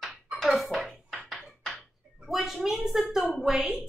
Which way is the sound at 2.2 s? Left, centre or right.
Centre.